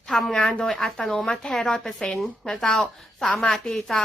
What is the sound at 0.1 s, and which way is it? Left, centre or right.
A woman's voice, centre.